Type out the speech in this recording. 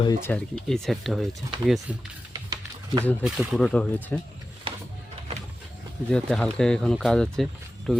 হয়েছে আর কি, এই সাইডটা হয়েছে, ঠিক আছে। পিছন সাইডটা পুরোটা হয়েছে। যেহেতু হালকা এখনও কাজ আছে একটু।